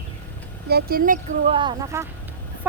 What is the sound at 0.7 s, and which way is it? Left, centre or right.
Speech, right.